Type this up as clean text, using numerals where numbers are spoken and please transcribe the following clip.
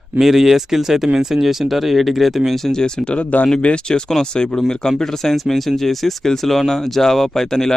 మీరు ఏ స్కిల్స్ అయితే మెన్షన్ చేసి ఉంటారో, ఏ డిగ్రీ అయితే మెన్షన్ చేసి ఉంటారో దాన్ని బేస్ చేసుకొని వస్తాయి. ఇప్పుడు మీరు computer science mention చేసి స్కిల్స్లోన జావా, పైథాన్ ఇలా.